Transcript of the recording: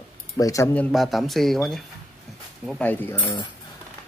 700 x 38C các bác nhé. Gốc này thì.